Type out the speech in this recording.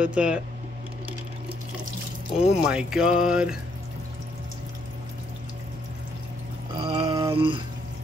At that. Oh my god.